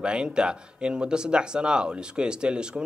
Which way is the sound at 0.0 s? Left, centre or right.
Right.